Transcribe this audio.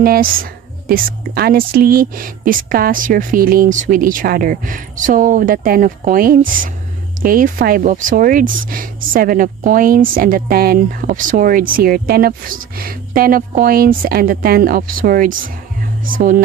Honestly discuss your feelings with each other. So the Ten of Coins, okay, Five of Swords, Seven of Coins, and the Ten of Swords here. Ten of Coins and the Ten of Swords. So